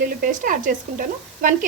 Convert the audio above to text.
Paste add చేసుకుంటాను. 1